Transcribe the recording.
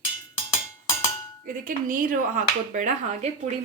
ಇದಕ್ಕೆ ನೀರು ಹಾಕೋದು ಬೇಡ, ಹಾಗೆ ಪುಡಿ.